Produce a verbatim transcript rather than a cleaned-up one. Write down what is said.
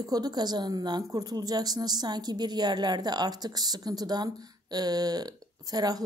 Dedikodu kazanından kurtulacaksınız. Sanki bir yerlerde artık sıkıntıdan e, ferahla.